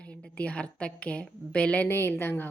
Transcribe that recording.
ಹೆಂಡತಿಯ ಅರ್ಥಕ್ಕೆ ಬೆಲೆನೇ ಇಲ್ದಂಗೆ.